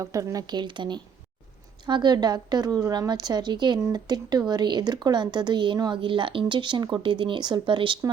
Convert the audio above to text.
ಡಾಕ್ಟರ್ನ ಕೇಳ್ತಾನೆ. ಆಗ ಡಾಕ್ಟರು ರಾಮಾಚಾರಿಗೆ, "nothing to worry, ಹೆದರ್ಕೊಳ್ಳೋ ಅಂಥದ್ದು ಏನೂ ಆಗಿಲ್ಲ. ಇಂಜೆಕ್ಷನ್ ಕೊಟ್ಟಿದ್ದೀನಿ, ಸ್ವಲ್ಪ ರೆಸ್ಟ್.